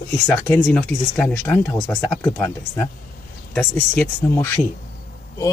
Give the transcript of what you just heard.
Ich sag, kennen Sie noch dieses kleine Strandhaus, was da abgebrannt ist, ne? Das ist jetzt eine Moschee.